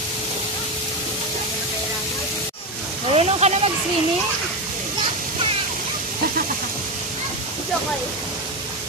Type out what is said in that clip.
Marunong ka na mag-swimming? Okay.